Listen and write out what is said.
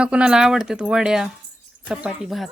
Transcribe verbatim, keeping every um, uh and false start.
कुणाला आवडते वड्या, चपाती, भात.